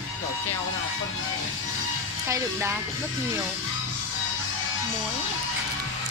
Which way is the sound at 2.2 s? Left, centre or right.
Centre.